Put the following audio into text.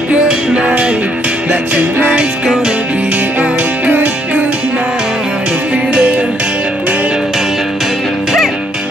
Good night. That tonight's gonna be a good, good night. A feeling.